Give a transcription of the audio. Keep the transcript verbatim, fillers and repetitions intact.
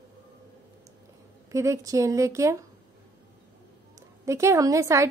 फिर एक चेन लेके देखिए हमने साइड।